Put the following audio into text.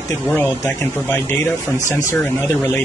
World that can provide data from sensor and other related.